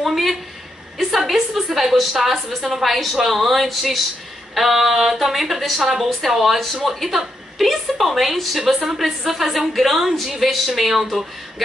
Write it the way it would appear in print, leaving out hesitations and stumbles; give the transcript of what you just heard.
E saber se você vai gostar, se você não vai enjoar antes. Também para deixar na bolsa é ótimo. E principalmente você não precisa fazer um grande investimento.